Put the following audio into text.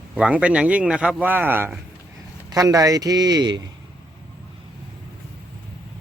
หวังเป็นอย่างยิ่งนะครับว่า ท่านใดที่